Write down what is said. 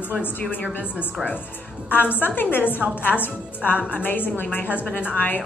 Influenced you in your business growth? Something that has helped us amazingly, my husband and I